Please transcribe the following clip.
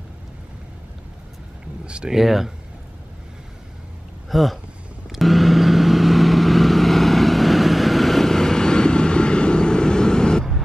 The staining. Yeah. Huh.